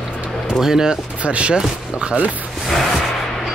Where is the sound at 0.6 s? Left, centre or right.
Centre.